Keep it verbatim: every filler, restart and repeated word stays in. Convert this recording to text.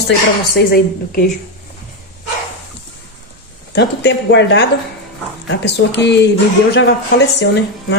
Mostrei pra vocês aí do queijo. Tanto tempo guardado, a pessoa que me deu já faleceu, né?